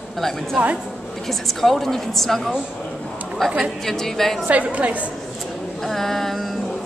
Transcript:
I like winter. Why? Because it's cold and you can snuggle. Okay. With your duvet. Favourite place?